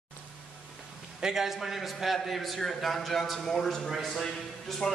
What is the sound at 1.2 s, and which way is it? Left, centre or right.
A man's voice, centre.